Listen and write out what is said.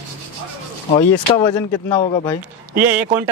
और ये इसका वजन कितना होगा भाई? ये 1 क्विंटल।